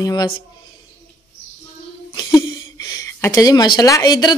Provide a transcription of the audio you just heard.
बस। अच्छा जी, माशाल्लाह, इधर।